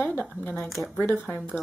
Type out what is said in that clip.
I'm gonna get rid of Homegirl.